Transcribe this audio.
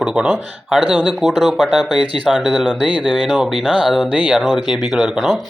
கொடுக்கணும். அடுத்து வந்து கூட்டுறவு பட்டா பயிற்சி சான்றிதழ் வந்து இது வேணும் அப்படின்னா அது வந்து 200 கேபிக்குள்ளே இருக்கணும்.